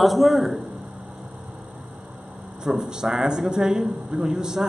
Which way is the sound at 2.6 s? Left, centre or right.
Centre.